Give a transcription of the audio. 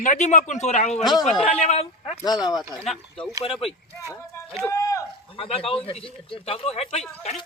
નદીમાં કોણ ચોર આવે વળી? પતરા લેવા આવ્યું? હા? ના ના, વાત સાચી. ના, જવું પડે ભાઈ. હજુ આ બા ગાઓ, હેડ ભાઈ તને.